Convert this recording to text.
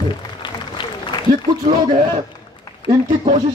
ये कुछ लोग हैं, इनकी कोशिश।